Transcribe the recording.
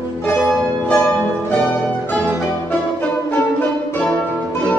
(no speech)